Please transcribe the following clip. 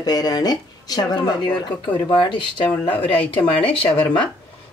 പേരാണ് ഷവർമ. വലിയവർക്കൊക്കെ ഒരുപാട് ഇഷ്ടമുള്ള ഒരു ഐറ്റമാണ് ഷവർമ.